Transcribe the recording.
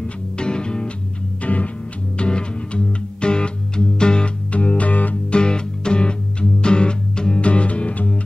(no speech)